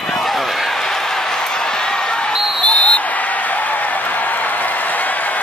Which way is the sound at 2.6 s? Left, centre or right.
Centre.